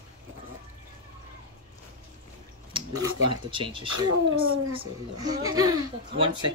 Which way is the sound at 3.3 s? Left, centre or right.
Centre.